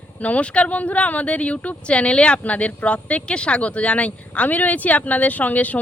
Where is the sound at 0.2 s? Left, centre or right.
Centre.